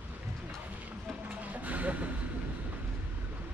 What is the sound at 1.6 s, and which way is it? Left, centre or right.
Vehicle, right.